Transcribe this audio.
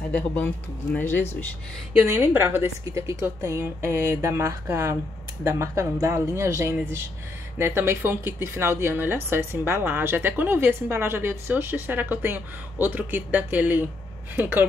Vai derrubando tudo, né, Jesus? E eu nem lembrava desse kit aqui que eu tenho, da marca... Da marca não, da linha Gênesis, né? Também foi um kit de final de ano, olha só essa embalagem. Até quando eu vi essa embalagem ali, eu disse, oxe, será que eu tenho outro kit daquele?